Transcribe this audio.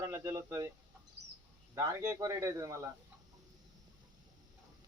2 లక్షలు వస్తుంది. దానికే ఎక్కువ రేట్ అవుతుంది మళ్ళీ.